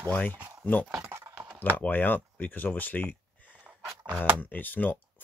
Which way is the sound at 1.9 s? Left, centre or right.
Left.